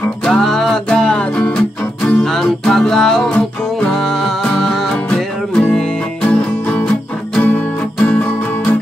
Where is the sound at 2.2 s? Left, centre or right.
Centre.